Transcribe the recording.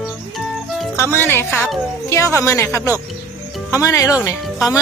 ขอมือหน่อยครับ พี่เอาขอมือหน่อยครับลูก ขอมือหน่อยลูกเนี่ยขอมือ